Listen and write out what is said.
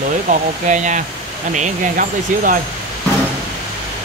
Lưỡi còn ok nha, nó nẻ ngang góc tí xíu thôi.